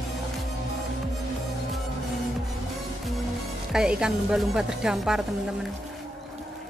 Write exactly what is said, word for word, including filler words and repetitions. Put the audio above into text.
Kayak ikan lumba-lumba terdampar, teman-teman.